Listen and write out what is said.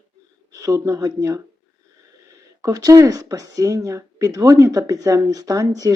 Судного дня. Ковчеги спасіння, підводні та підземні станції.